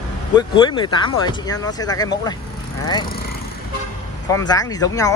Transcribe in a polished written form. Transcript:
Cuối cuối 18 rồi anh chị nhá, nó sẽ ra cái mẫu này. Đấy. Form dáng thì giống nhau.